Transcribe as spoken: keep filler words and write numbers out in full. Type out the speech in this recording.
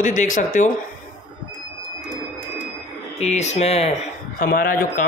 ही देख सकते हो कि इसमें हमारा जो काम।